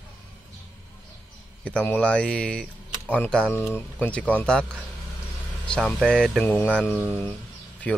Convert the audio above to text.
Kita mulai on kan kunci kontak sampai dengungan fuel.